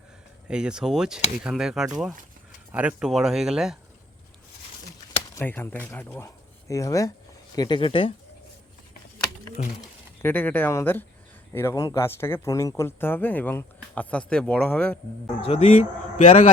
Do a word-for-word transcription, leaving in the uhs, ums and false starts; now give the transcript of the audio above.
এই যে সবুজ, এইখান থেকে কাটবো। আর একটু বড় হয়ে গেলে এইখান থেকে কাটবো। এইভাবে কেটে কেটে কেটে কেটে আমাদের এরকম গাছটাকে প্রুনিং করতে হবে এবং আস্তে আস্তে বড় হবে। যদি পেয়ারা গাছ।